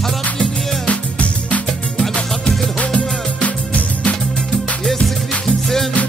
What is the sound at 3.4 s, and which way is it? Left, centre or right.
Music, left.